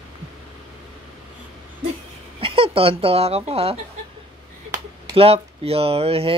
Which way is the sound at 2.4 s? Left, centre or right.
Centre.